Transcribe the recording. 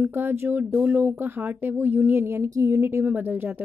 उनका जो दो लोगों का हार्ट है वो यूनियन यानी कि यूनिटी में बदल जाता है।